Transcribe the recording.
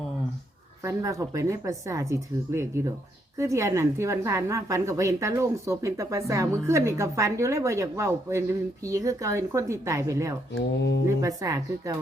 ฝันว่าเขาไปในปราสาทสิถือเลขอยู่ดอก คือที่อันนั้นที่วันผ่านมาฝันก็ไปเห็นตาโลงศพเห็นตาปราสาทเมื่อคืนนี่ก็ฝันอยู่เลยบ่อยากเว้าเป็นผีคือเก่าเห็นคนที่ตายไปแล้ว โอ้ ในปราสาทคือเก่า